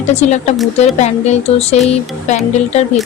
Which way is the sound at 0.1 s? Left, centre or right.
Left.